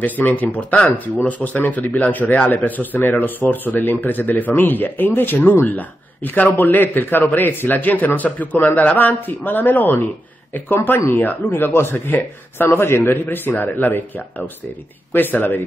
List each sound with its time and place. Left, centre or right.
0.0 s speech: left